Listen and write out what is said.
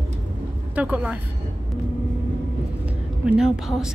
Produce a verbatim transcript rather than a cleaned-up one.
Dog got life. We're now passing.